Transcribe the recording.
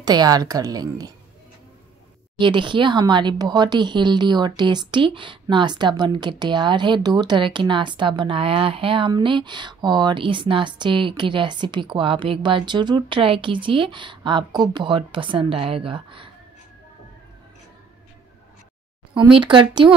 तैयार कर लेंगे। ये देखिए हमारी बहुत ही हेल्दी और टेस्टी नाश्ता बन के तैयार है। दो तरह की नाश्ता बनाया है हमने और इस नाश्ते की रेसिपी को आप एक बार ज़रूर ट्राई कीजिए, आपको बहुत पसंद आएगा। उम्मीद करती हूँ।